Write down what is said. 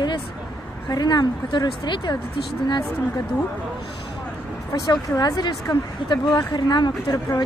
Через Харинаму, которую встретила в 2012 году в поселке Лазаревском. Это была Харинама, которую проводила.